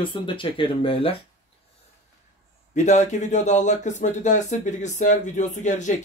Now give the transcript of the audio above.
Videosunu da çekerim beyler. Bir dahaki videoda Allah kısmet ederse bilgisayar videosu gelecek.